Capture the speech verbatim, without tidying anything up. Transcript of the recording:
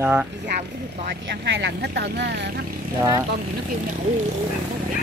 Dạ. Chị xào cái thịt bò chị ăn hai lần hết trơn á. Dạ. Con gì nó kêu nghe u u.